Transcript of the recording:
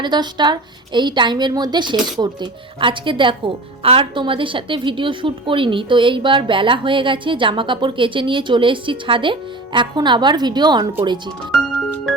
10:30টার এই টাইমের মধ্যে শেষ করতে। আজকে দেখো আর তোমাদের সাথে ভিডিও শ্যুট করিনি, তো এইবার বেলা হয়ে গেছে, জামা কাপড় কেচে নিয়ে চলে এসেছি ছাদে, এখন আবার ভিডিও অন করেছি।